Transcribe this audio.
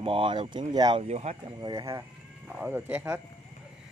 Bò, đầu chén dao vô hết cho mọi người rồi ha, mở rồi chét hết.